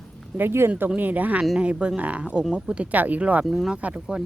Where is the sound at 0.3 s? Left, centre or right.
Right.